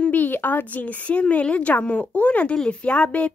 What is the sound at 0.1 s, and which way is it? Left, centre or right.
A woman's voice, left.